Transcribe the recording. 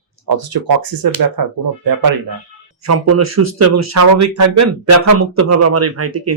অথচ কক্সিসের ব্যথা কোনো ব্যাপারই না। সম্পূর্ণ সুস্থ এবং স্বাভাবিক থাকবেন, ব্যথা মুক্তভাবে আমার এই ভাইটিকে।